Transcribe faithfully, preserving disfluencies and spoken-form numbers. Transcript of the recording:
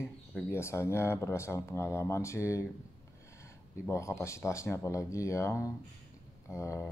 Tapi biasanya berdasarkan pengalaman sih di bawah kapasitasnya, apalagi yang eh,